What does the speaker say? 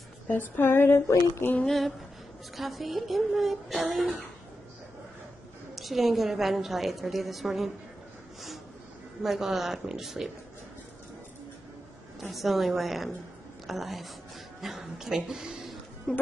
Best part of waking up is coffee in my belly. She didn't go to bed until 8:30 this morning. Michael allowed me to sleep. That's the only way I'm alive. No, I'm kidding.